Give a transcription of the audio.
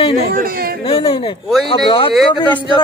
नहीं, नहीं, नहीं, नहीं। कोई नहीं, अब रात को भी इस तरह।